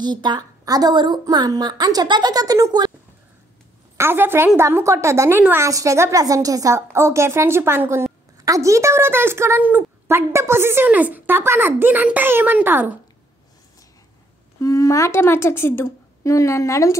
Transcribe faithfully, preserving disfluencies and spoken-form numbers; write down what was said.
గీత అదెవరు మా అమ్మ అని చెప్పాక కదా నువ్వు cool as a friend దమ్ము కొట్టదని నువ్వు యాష్ట్రేగా ప్రజెంట్ చేసావు. ఓకే ఫ్రెండ్షిప్ అనుకుంది. ఆ గీత ఎవరో తెలుసుకోవడానికి నువ్వు పడ్డ పొసెసివ్నెస్ తపన దీనంటా ఏమంటారు? మాట మార్చకు సిద్ధు, నువ్వు నా నడుము.